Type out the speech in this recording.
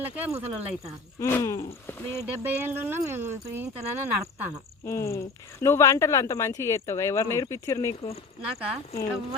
వాళ్ళకే ముసలోళ్ళు అవుతారు. మేము 70 ఏళ్ళు ఉన్నా మేము ఇప్పుడు ఇంతనైనా నడుస్తాను. నువ్వు వంటలు అంత మంచిగా చేస్తావు, ఎవరు నేర్పించారు నీకు? నాకా?